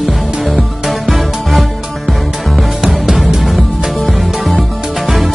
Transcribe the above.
(no speech)